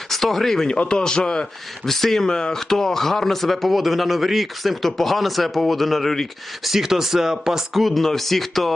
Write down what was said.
100 гривень. Отож, всім, хто гарно себе поводив на Новий рік, всім, хто погано себе поводив на Новий рік, всі, хто паскудно, всі, хто.